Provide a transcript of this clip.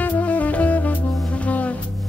(no speech)